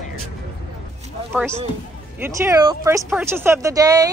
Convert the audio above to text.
First, you too. First purchase of the day.